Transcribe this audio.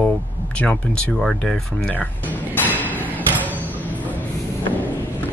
We'll jump into our day from there.